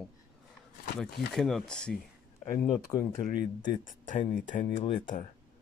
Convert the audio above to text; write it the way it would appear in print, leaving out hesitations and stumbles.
Like you cannot see. I'm not going to read that tiny, tiny letter.